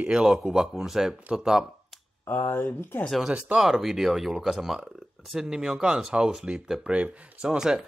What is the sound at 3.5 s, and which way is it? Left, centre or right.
Speech, centre.